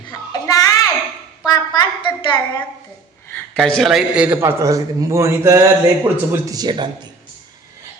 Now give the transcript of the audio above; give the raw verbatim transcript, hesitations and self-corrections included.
नाही, पाच तास लागतं. कशाला येते इथं पाच तास? मोनी तर लय पुढचं बोलती शेट आणती.